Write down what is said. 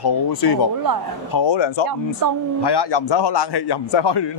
好舒服，好涼，好涼爽，又唔凍。係啊，又唔使開冷氣，又唔使開暖。